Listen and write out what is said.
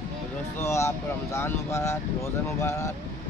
तो दोस्तों आपको रमज़ान मुबारक, रोज़े मुबारक।